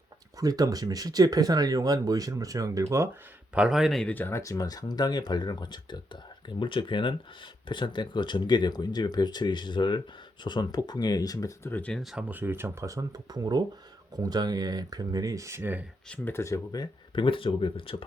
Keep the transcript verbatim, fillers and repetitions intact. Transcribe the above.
일단 보시면 실제 폐산을 이용한 모의 실험을 수행한 결과 발화에는 이르지 않았지만 상당의 발열은 관측되었다. 물적 피해는 폐산 탱크가 전개되고 인접의 배수처리 시설 소손, 폭풍에 이십 미터 떨어진 사무소 유리창 파손, 폭풍으로 공장의 벽면이 십 미터 제곱에 백 미터 제곱에 걸쳐.